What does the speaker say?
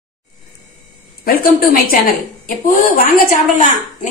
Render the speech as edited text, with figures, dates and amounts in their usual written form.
Welcome to my channel. எப்போது வாங்க சாப்பிடலாம்.